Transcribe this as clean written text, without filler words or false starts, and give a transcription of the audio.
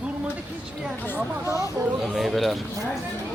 Burada meyveler.